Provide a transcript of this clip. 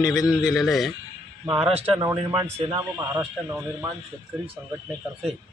निवेदन दिलेलं आहे. महाराष्ट्र नवनिर्माण सेना व महाराष्ट्र नवनिर्माण शेतकरी संघटनेतर्फे.